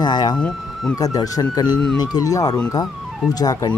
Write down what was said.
आया हूँ उनका दर्शन करने के लिए और उनका पूजा करने।